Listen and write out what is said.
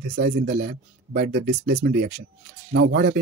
Synthesized in the lab by the displacement reaction. Now what happens?